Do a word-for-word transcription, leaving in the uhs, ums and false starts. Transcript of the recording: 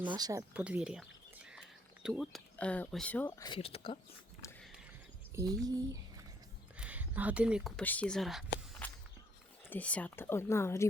Наше подвір'я. Тут е, ось о фіртка. І на годиннику почти зараз десята, о, на.